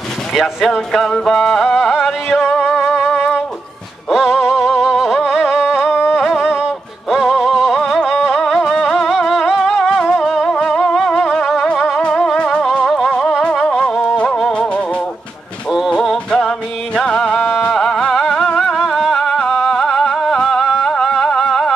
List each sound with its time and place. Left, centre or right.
0.3 s speech: centre
0.9 s music: centre
1.8 s music: centre
6.1 s music: centre
6.4 s music: centre
7.7 s music: centre
9.3 s music: centre
9.8 s music: centre
10.2 s music: centre
10.5 s music: centre
11.0 s music: centre
12.8 s music: centre
13.7 s music: centre
16.0 s music: centre